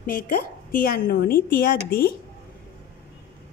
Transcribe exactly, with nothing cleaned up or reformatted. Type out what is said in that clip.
මේක තියන්න ඕනි. තියද්දි.